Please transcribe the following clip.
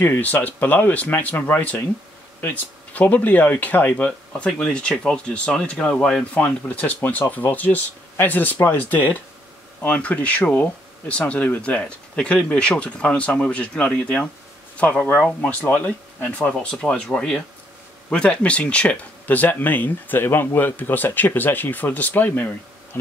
Fuse, so it's below its maximum rating. It's probably okay, but I think we need to check voltages. So I need to go away and find where the test points are for voltages. As the display is dead, I'm pretty sure it's something to do with that. There could even be a shorter component somewhere which is loading it down. 5 volt rail, most likely, and 5 volt supply is right here. With that missing chip, does that mean that it won't work because that chip is actually for display mirroring?